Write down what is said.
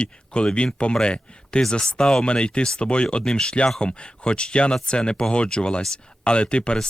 коли він помре. Ти заставив мене йти з тобою одним шляхом, хоч я на це не погоджувалась, але ти перестав.